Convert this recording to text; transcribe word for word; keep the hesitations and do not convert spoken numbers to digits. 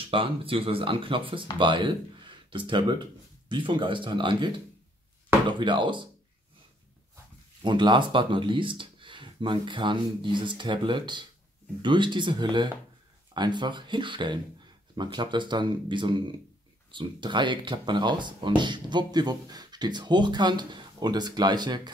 Sparen beziehungsweise des Anknopfes, weil das Tablet wie von Geisterhand angeht und auch wieder aus. Und last but not least, man kann dieses Tablet durch diese Hülle einfach hinstellen. Man klappt das dann wie so ein, so ein Dreieck, klappt man raus und schwuppdiwupp steht es hochkant und das Gleiche.